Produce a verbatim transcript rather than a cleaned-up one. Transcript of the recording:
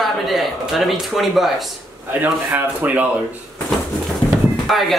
Today. That'll be twenty bucks. I don't have twenty dollars. Alright guys.